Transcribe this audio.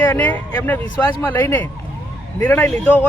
અને એમને વિશ્વાસમાં લઈને નિર્ણય લીધો હોય.